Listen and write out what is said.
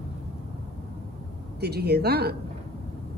Did you hear that?